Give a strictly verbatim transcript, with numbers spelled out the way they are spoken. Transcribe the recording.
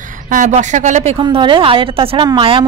বর্ষাকালে পেখম ধরে। আর এটা তাছাড়া মায়া।